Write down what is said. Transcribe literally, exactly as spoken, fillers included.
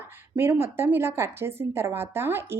మీరు మొత్తం ఇలా కట్ చేసిన తర్వాత.